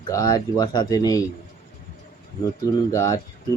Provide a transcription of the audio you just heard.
গাছ বসাতে নেই, নতুন গাছ।